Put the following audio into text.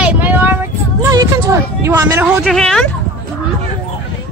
My arm. No, you can do it. You want me to hold your hand? Mm-hmm.